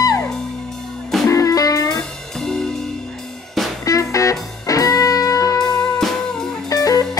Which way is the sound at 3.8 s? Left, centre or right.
Left.